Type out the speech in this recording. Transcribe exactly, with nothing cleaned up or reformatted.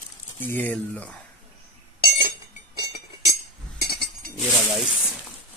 ये लो, ये रहा गाइस।